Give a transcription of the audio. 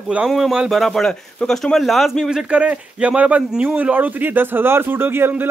गोदामों में माल भरा पड़ा है, तो कस्टमर लाजमी विजिट करें। ये हमारे पास न्यू लॉट उतरी है 10,000 सूटों की अल्हम्दुलिल्लाह।